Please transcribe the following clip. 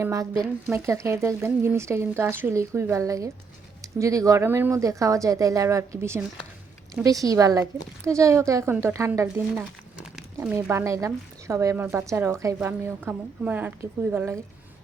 মাখবেন, মাখা খেয়ে দেখবেন জিনিসটা কিন্তু আসলেই খুবই ভালো লাগে। যদি গরমের মধ্যে খাওয়া যায় তাহলে আরও আর কি ভীষণ বেশি ভালো লাগে। তো যাই হোক, এখন তো ঠান্ডার দিন না, আমি বানাইলাম, সবাই আমার বাচ্চারাও খাইবো, আমিও খামো, আমার আর কি খুবই ভালো লাগে।